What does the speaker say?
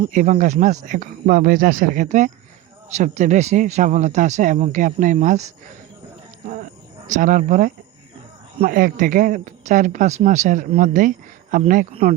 এই পাঙ্গাস মাছ এককভাবে চাষের ক্ষেত্রে সবচেয়ে বেশি সফলতা আসে এবং কি আপনি এই মাছ ছাড়ার পরে 1 থেকে 4-5 মাসের মধ্যেই আপনি কোনো।